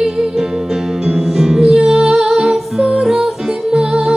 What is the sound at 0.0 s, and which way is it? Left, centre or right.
Music, centre.